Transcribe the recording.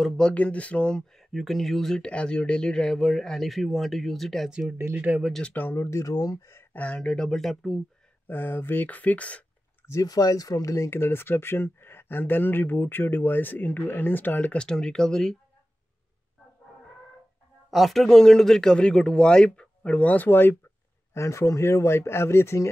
Or bug in this ROM, you can use it as your daily driver. And if you want to use it as your daily driver, just download the ROM and double tap to Wakefix zip files from the link in the description, and then reboot your device into an installed custom recovery. After going into the recovery, go to wipe, advanced wipe, and from here wipe everything.